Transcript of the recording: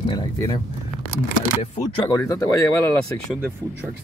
Mira, ahí tiene un par de food trucks. Ahorita te voy a llevar a la sección de food trucks.